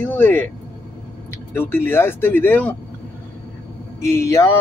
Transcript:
De utilidad este video y ya.